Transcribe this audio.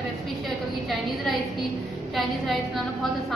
Recipe share करूँगी Chinese rice की। Chinese rice बनाना बहुत आसान।